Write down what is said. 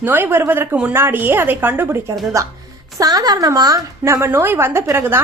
நோய் வருவதற்கு முன்னாடியே அதை கண்டுபிடிக்கிறது தான். சாதாரணமா நம்ம நோய் வந்த பிறகுதான்.